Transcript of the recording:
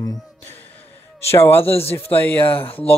Show others if they log